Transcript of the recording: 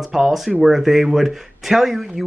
Policy where they would tell you you